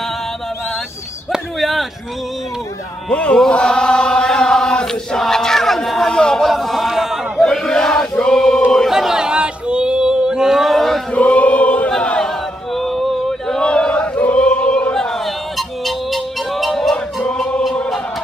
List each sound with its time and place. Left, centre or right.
1.6 s a sound: centre
3.1 s chant: centre
6.5 s a sound: centre
7.3 s chant: centre
8.9 s a sound: centre
11.1 s choir: centre
11.9 s chant: centre
12.7 s choir: centre
15.0 s music: centre
17.2 s music: centre